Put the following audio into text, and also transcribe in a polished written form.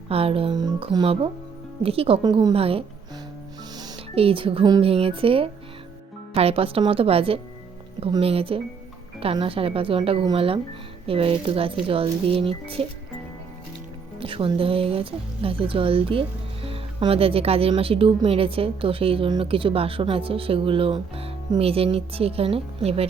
আর ঘুমাবো, দেখি কখন ঘুম ভাঙে। এই যে ঘুম ভেঙেছে, 5:30 মতো বাজে ঘুম ভেঙেছে। টানা 5.5 ঘন্টা ঘুমালাম। এবার একটু গাছে জল দিয়ে নিচ্ছে, সন্ধে হয়ে গেছে। গাছে জল দিয়ে আমাদের যে কাজের মাসি ডুব মেরেছে, তো সেই জন্য কিছু বাসন আছে সেগুলো মেজে নিচ্ছি এখানে। এবার।